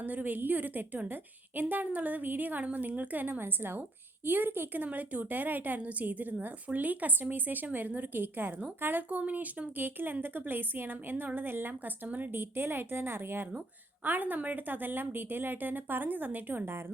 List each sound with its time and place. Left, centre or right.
0.0 s a woman's voice: right
14.0 s a woman's voice: right